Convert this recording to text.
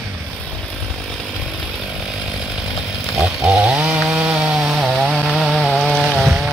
(no speech)